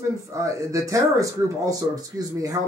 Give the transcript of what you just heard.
The terrorist group also, held